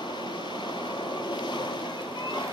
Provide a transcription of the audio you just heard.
(no speech)